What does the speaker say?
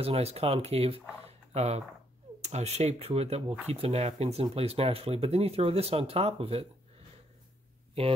Has a nice concave shape to it that will keep the napkins in place naturally. But then you throw this on top of it, and